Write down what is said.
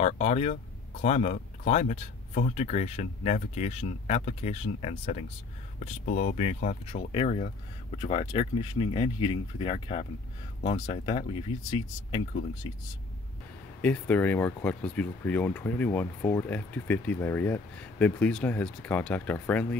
Our audio, climate, phone integration, navigation, application, and settings, which is below being a climate control area, which provides air conditioning and heating for the entire cabin. Alongside that, we have heated seats and cooling seats. If there are any more questions about this beautiful pre-owned 2021 Ford F-250 Lariat, then please do not hesitate to contact our friendly